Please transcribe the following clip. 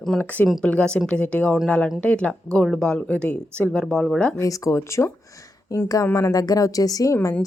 మనకు సింపుల్గా సింప్లిసిటీగా ఉండాలంటే ఇట్లా గోల్డ్ బాల్, ఇది సిల్వర్ బాల్ కూడా వేసుకోవచ్చు. ఇంకా మన దగ్గర వచ్చేసి మంచి.